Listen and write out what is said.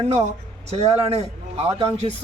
ఎన్నో చేయాలని ఆకాంక్షిస్తూ.